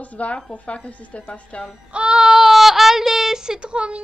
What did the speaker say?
Vert pour faire comme si c'était Pascal. Oh, allez, c'est trop mignon.